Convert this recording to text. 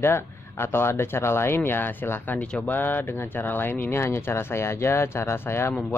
Atau ada cara lain ya silahkan dicoba dengan cara lain. Ini hanya cara saya aja, cara saya membuat.